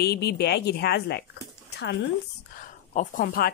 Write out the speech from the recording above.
Baby bag. It has like tons of compartments.